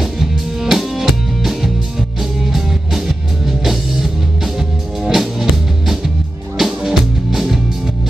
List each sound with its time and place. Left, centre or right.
0.0 s music: centre